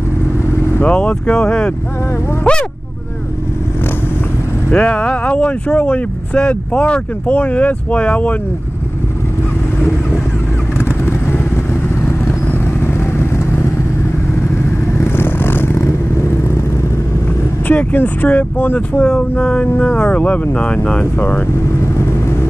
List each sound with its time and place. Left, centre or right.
0.8 s speech: centre
4.6 s speech: centre
11.1 s vehicle: left
15.0 s vehicle: left
17.6 s speech: left
18.9 s speech: centre
21.0 s speech: left